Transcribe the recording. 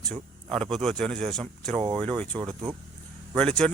അടുപ്പത്ത് വെച്ചതിന് ശേഷം ഇച്ചിരി ഓയിൽ ഒഴിച്ചു കൊടുത്തു. വെളിച്ചെണ്ണ.